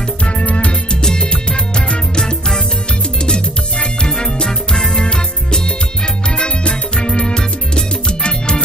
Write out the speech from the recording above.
(no speech)